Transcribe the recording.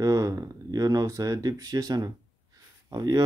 यो 900 depreciation हो। अब यो।